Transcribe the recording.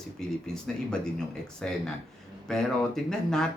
Philippines na iba din yung eksena. Pero tignan natin.